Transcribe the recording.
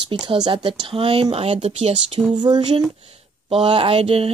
Because at the time I had the PS2 version, but I didn't.